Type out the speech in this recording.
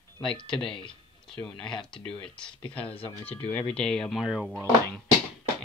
Like today, soon I have to do it because I want to do every day a Mario World thing.